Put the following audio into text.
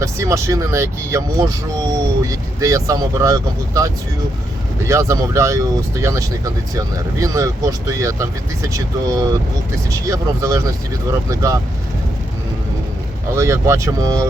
На всі машини, на які я можу, де я сам обираю комплектацію, я замовляю стояночний кондиціонер. Він коштує там від 1000 до 2000 євро, в залежності від виробника. Але, як бачимо,